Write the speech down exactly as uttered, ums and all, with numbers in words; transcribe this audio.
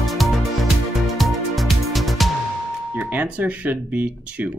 Your answer should be two.